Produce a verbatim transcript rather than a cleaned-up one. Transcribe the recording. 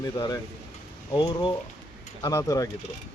ಏನಿದ್ದಾರೆ, ಅವರು ಅನಾಥರಾಗಿದ್ದರು.